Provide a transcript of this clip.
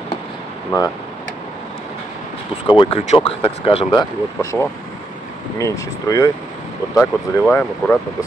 На спусковой крючок, так скажем, да. И вот пошло меньшей струей. Вот так вот заливаем аккуратно до